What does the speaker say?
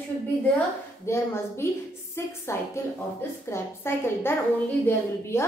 Should be there? There must be 6 cycle of this Krebs cycle. Then only there will be a